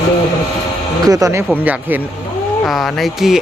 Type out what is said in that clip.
คือตอนนี้ผมอยากเห็น ไนกี้